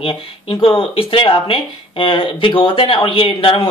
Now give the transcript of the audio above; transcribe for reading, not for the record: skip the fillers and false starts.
इनको इस तरह आपने भिगो देना और ये नरम।